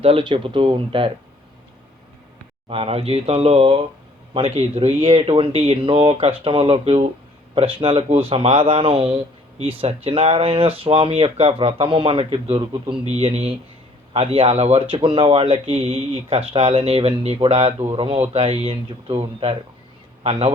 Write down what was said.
పెద్దలు చెబుతూ ఉంటారు. మానవ జీవితంలో మనకి ఎదురయ్యేటువంటి ఎన్నో కష్టములకు, ప్రశ్నలకు సమాధానం ఈ సత్యనారాయణ స్వామి యొక్క వ్రతము మనకి దొరుకుతుంది అని, అది అలవర్చుకున్న వాళ్ళకి ఈ కష్టాలనేవన్నీ కూడా దూరం అవుతాయి అని చెబుతూ ఉంటారు. అన్న.